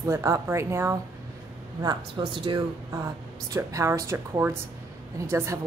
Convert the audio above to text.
Lit up right now. We're not supposed to do power strip cords, and he does have a